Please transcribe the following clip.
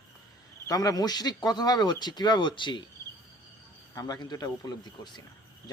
তো আমরা মুশরিক কতভাবে হচ্ছি, কিভাবে হচ্ছি, আমরা কিন্তু এটা উপলব্ধি করছি না।